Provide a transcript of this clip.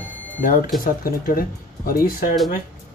Diode के साथ connected है। और इस साइड में